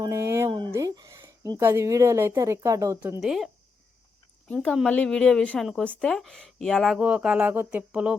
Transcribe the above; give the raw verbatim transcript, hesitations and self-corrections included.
ఉంది. ఇంకా అది వీడియోలో అయితే రికార్డ్ అవుతుంది. ఇంకా మళ్ళీ వీడియో విషయానికి వస్తే ఎలాగో ఒకలాగో తిప్పలు.